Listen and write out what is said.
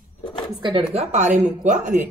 Biscuit എടുക്കുക, പാലിൽ മുക്കുക, അതിന്.